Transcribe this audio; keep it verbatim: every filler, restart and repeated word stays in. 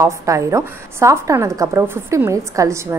Soft ஆயிரும். Soft ஆனதுக்கப்புறம் fifty minutes கழிச்சு.